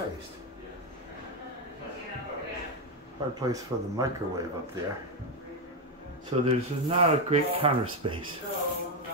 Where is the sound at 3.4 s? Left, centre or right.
Centre.